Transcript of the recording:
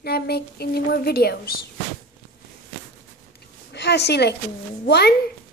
Not make any more videos. I see like one.